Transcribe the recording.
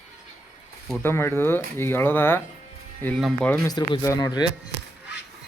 ಊಟ ಮಾಡಿದ್ವು, ಈಗ ಹೇಳೋದ. ಇಲ್ಲಿ ನಮ್ಮ ಬಾಳು ಮಿಸ್ತ್ರಿ ಕೂತಾರ ನೋಡ್ರಿ.